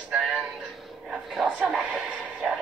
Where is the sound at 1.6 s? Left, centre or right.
Centre.